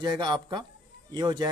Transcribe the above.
जाएगा आपका, ये हो जाएगा।